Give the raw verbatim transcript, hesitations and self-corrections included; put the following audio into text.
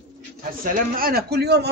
هسا لما أنا كل يوم.